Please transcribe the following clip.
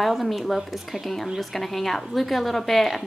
While the meatloaf is cooking, I'm just going to hang out with Luca a little bit. I'm